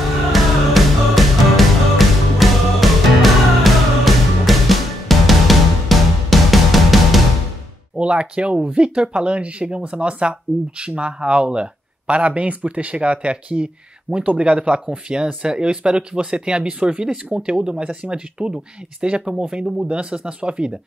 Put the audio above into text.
Olá, aqui é o Victor Palandi, chegamos à nossa última aula. Parabéns por ter chegado até aqui, muito obrigado pela confiança. Eu espero que você tenha absorvido esse conteúdo, mas acima de tudo, esteja promovendo mudanças na sua vida.